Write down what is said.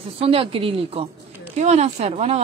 Son de acrílico. ¿Qué van a hacer? Van a